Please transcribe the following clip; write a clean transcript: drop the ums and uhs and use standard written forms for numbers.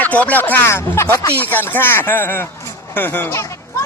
จบแล้วค่ะเขาตีกันค่ะ